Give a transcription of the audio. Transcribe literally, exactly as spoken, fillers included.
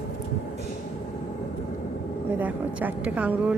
ওই দেখো চারটে কাংরুল।